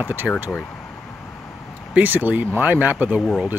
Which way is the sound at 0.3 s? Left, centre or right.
Left.